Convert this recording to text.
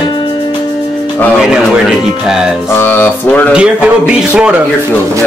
When and where did he pass? Florida. Deerfield Beach, Florida. Deerfield, yeah.